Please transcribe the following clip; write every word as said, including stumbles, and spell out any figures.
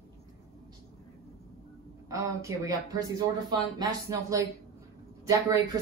Okay, we got Percy's Order Fun, Mash Snowflake, Decorate Christmas.